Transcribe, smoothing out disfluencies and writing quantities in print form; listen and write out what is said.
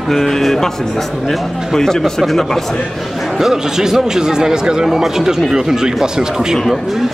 Basen jest, no nie? Pojedziemy sobie na basen. No dobrze, czyli znowu się zeznania zgadzają, bo Marcin też mówił o tym, że ich basen skusił, no.